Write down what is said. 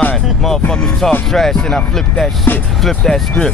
Motherfuckers talk trash and I flip that shit, flip that script.